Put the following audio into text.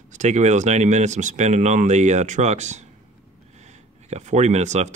Let's take away those 90 minutes I'm spending on the trucks. I got 40 minutes left.